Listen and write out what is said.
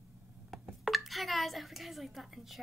Hi guys, I hope you guys like that intro.